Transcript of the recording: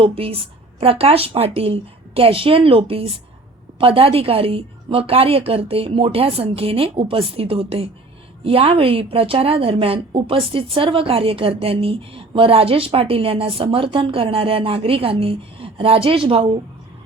लोपीस, प्रकाश पाटील, कॅशियन लोपीस, पदाधिकारी व कार्यकर्ते मोठ्या संख्येने उपस्थित होते. यावेळी प्रचारादरम्यान उपस्थित सर्व कार्यकर्त्यांनी व राजेश पाटील यांना समर्थन करणाऱ्या नागरिकांनी राजेश भाऊ.